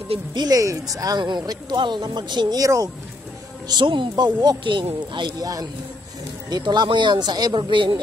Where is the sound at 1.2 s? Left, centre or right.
Right.